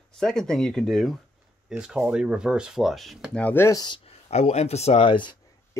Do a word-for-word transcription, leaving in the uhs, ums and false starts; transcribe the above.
Second thing you can do is called a reverse flush. Now this, I will emphasize,